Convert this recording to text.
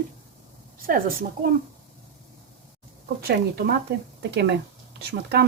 Все за смаком. Копчені томати такими шматками.